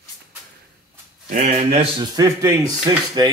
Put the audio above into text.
And this is 15/16.